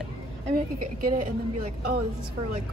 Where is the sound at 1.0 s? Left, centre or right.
Right.